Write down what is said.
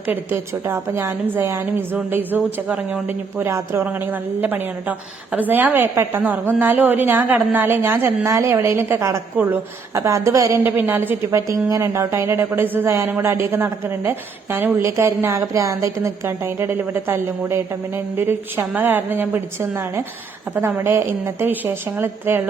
എടുത്തു വെച്ചു കേട്ടോ. അപ്പോൾ ഞാനും സയാനും ഇസും ഉണ്ട്. ഇസു ഉച്ചക്ക് ഉറങ്ങിയോണ്ട് ഇനിയിപ്പോൾ രാത്രി ഉറങ്ങണമെങ്കിൽ നല്ല പണിയാണ് കേട്ടോ. അപ്പോൾ സയാൻ പെട്ടെന്ന് ഉറങ്ങും. എന്നാലും ഒരു ഞാൻ കിടന്നാലേ, ഞാൻ ചെന്നാലേ എവിടെയെങ്കിലുമൊക്കെ കടക്കുള്ളൂ. അപ്പോൾ അതുവരെ എന്റെ പിന്നാലെ ചുറ്റിപ്പറ്റി ഇങ്ങനെ ഉണ്ടാവും കേട്ടോ. അതിന്റെ ഇടയിൽ കൂടെ ഇസു സയാനും കൂടെ അടിയൊക്കെ നടക്കുന്നുണ്ട്. ഞാൻ ഉള്ളിക്കാരനാകെ പ്രാന്തായിട്ട് നിൽക്കാം കേട്ടോ. അതിന്റെ ഇടയിൽ ഇവിടെ തല്ലും കൂടെ ആയിട്ടോ. പിന്നെ എന്റെ ഒരു ക്ഷമ കാരണം ഞാൻ പിടിച്ചു നിന്നാണ്. അപ്പോൾ നമ്മുടെ ഇന്നത്തെ വിശേഷങ്ങൾ ഇത്രയേ ഉള്ളൂ.